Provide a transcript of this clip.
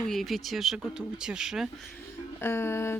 Wiecie, że go to ucieszy.